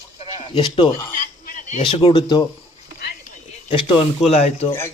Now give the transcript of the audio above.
ಎಷ್ಟು ಯಶಗೂಡಿತು, ಎಷ್ಟು ಅನುಕೂಲ ಆಯಿತು.